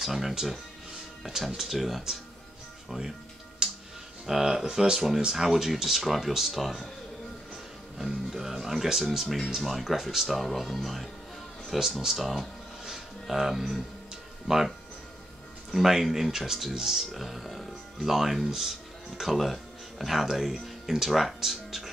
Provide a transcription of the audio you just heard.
So I'm going to attempt to do that for you. The first one is, how would you describe your style? And I'm guessing this means my graphic style rather than my personal style. My main interest is lines, colour, and how they interact to